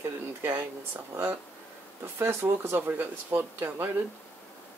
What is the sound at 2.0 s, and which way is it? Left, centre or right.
Speech, right.